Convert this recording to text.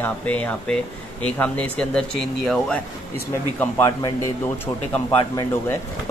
यहाँ पे एक हमने इसके अंदर चेन दिया हुआ है, इसमें भी कंपार्टमेंट है, दो छोटे कंपार्टमेंट हो गए।